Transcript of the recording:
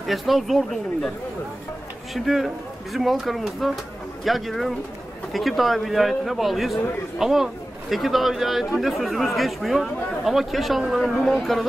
Esnaf zor durumda. Şimdi bizim Malkara'mızda gel gelelim Tekirdağ vilayetine bağlıyız. Ama Tekirdağ vilayetinde sözümüz geçmiyor. Ama Keşanlıların bu Malkara'da